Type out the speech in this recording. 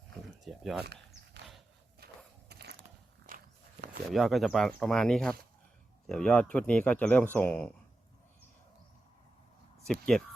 เสียบยอด เสียบยอดก็จะประมาณนี้ครับ เสียบยอดชุดนี้ก็จะเริ่มส่ง 17